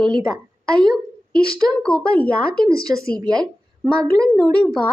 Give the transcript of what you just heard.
ಹೇಳಿದ, ಅಯ್ಯೋ, ಇಷ್ಟೊಂದು ಕೋಪ ಯಾಕೆ ಮಿಸ್ಟರ್ CBI? ಮಗಳನ್ನ ನೋಡಿ.